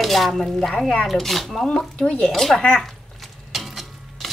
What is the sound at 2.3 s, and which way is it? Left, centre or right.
Speech, centre.